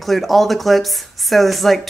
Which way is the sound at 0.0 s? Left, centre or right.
Centre.